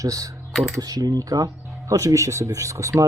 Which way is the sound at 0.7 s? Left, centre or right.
Right.